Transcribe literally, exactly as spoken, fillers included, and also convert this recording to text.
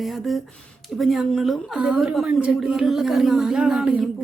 അത് ഇപ്പം ഞങ്ങളും അതേപോലെ മൺചട്ടിയിലുള്ള കറി മതിയാണെങ്കിൽ.